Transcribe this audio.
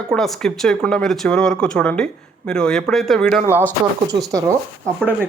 కూడా స్కిప్ చేయకుండా మీరు చివరి వరకు చూడండి. మీరు ఎప్పుడైతే వీడియోను లాస్ట్ వరకు చూస్తారో అప్పుడే మీకు.